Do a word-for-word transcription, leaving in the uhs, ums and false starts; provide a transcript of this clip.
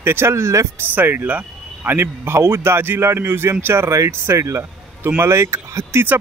त्याच्या लेफ्ट साईडला आणि भाऊ दाजी लाड म्युझियमच्या राईट साईडला तुम्हाला एक हत्तीचा.